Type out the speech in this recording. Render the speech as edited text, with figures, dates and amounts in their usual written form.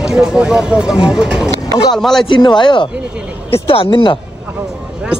Uncle मलाई चिन्नु भयो? यस्तो हान्दिन्न।